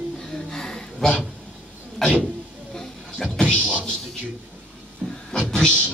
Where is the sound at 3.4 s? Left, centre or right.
Left.